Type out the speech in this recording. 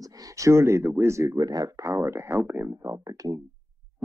Surely the wizard would have power to help him, thought the king.